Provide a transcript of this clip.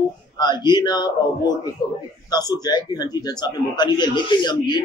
ये ना वो एक तासुर जाए कि हाँ जी जज साहब ने मौका नहीं दिया, लेकिन हम ये।